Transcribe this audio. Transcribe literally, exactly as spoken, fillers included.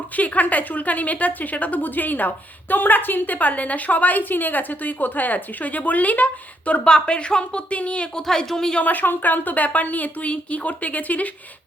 করছি এখানটায় চুলকানি মেটাচ্ছি, সেটা তো বুঝেই নাও। তোমরা চিনতে পারলে না, সবাই চিনে গেছে তুই কোথায় আছিস। ওই যে বললি না তোর বাপের সম্পত্তি নিয়ে কোথায় জমি জমা সংক্রান্ত ব্যাপার নিয়ে তুই কি করতে গেছিলিস।